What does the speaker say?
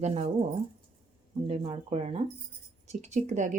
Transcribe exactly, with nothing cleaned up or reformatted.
ಈಗ ನಾವು ಉಂಡೆ ಮಾಡ್ಕೊಳ್ಳೋಣ. ಚಿಕ್ಕ ಚಿಕ್ಕದಾಗಿ.